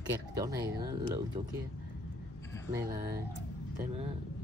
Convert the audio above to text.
Kẹt chỗ này nó lượn chỗ kia. Này là cho nó.